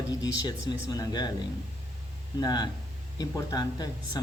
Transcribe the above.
DD Sheets mismo nanggaling na importante sa